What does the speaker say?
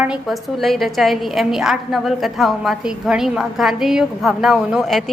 વસ્તુ લઈ રચાયેલી એમની આઠ નવલકથાઓમાંથી ઘણીમાં ગાંધીયુગ ભાવનાઓનો.